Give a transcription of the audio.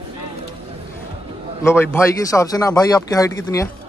लो भाई, भाई के हिसाब से ना, भाई आपकी हाइट कितनी है?